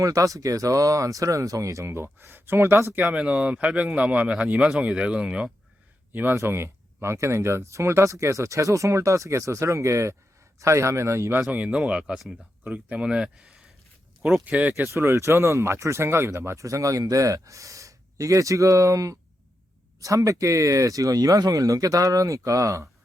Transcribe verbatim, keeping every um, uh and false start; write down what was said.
스물다섯 개에서 한 서른 송이 정도. 스물다섯 개 하면은 팔백 나무 하면 한 이만 송이 되거든요. 이만 송이. 많게는 이제 스물다섯 개에서 최소 스물다섯 개에서 서른 개 사이 하면은 이만 송이 넘어갈 것 같습니다. 그렇기 때문에 그렇게 개수를 저는 맞출 생각입니다. 맞출 생각인데 이게 지금 삼백 개에 지금 이만 송이를 넘게 달으니까.